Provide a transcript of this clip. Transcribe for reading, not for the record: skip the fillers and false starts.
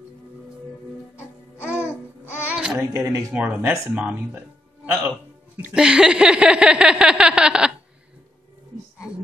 I think Daddy makes more of a mess than Mommy, but uh-oh.